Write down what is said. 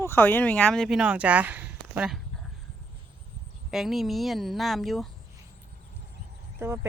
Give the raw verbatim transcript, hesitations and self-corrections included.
เขายังหน่วยงามเลยพี่น้องจ้านะ แปลงนี้มีอันน้ำอยู่ แต่ว่าแป